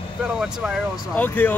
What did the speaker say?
Fɛlɛ wɔte ba yɛ ɔsɔ. Okay.